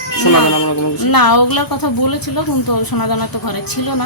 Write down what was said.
সোনা দানা কোনো কিছু? না, ওগুলোর কথা বলেছিল, কিন্তু সোনা দানা তো ঘরে ছিল না।